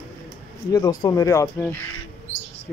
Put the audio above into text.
ये दोस्तों मेरे हाथ में।